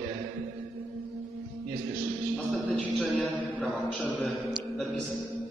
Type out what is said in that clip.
Nie spieszymy się. Następne ćwiczenie w ramach przerwy burpees.